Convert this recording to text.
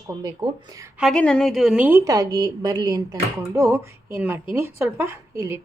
ಹಾಗೆ ನಾನು ಇದು ನೀಟಾಗಿ ಬರಲಿ ಅಂತ ಅಂದ್ಕೊಂಡು ಏನು ಮಾಡ್ತೀನಿ, ಸ್ವಲ್ಪ ಇಲ್ಲಿ.